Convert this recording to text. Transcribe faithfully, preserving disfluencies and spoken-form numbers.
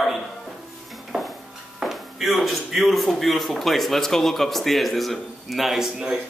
Beautiful, just beautiful, beautiful place. Let's go look upstairs. There's a nice, nice.